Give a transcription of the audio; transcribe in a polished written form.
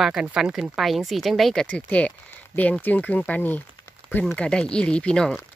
ว่าคันฝันขึ้นไปจั่งซี้จั่งใดก็ถืกแท้ แดงจึ่งขึ่งปานนี้ เพิ่นก็ได้อีหลีพี่น้อง